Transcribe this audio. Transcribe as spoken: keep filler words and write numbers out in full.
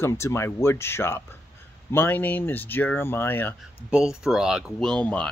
Welcome to my wood shop. My name is Jeremiah Bullfrog Wilmot.